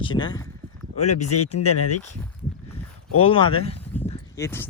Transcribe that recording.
İçine. Öyle bir zeytin denedik. Olmadı. Yetişti.